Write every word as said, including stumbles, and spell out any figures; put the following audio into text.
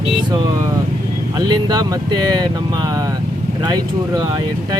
So ಅಲ್ಲಿಂದ ಮತ್ತೆ ನಮ್ಮ ರಾಯಚೂರು ಎಂಟೈರ್.